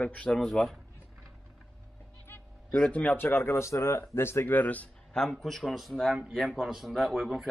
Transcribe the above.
Kuşlarımız var. Üretim yapacak arkadaşlara destek veririz. Hem kuş konusunda hem yem konusunda uygun.